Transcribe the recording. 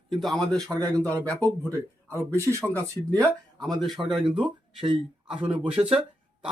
কিন্তু আমাদের সরকার কিন্তু আরো ব্যাপক ভোটে আরো বেশি সংখ্যা সিট নিয়ে আমাদের সরকার কিন্তু সেই আসনে বসেছে।